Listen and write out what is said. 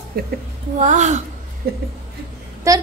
वाव. तर.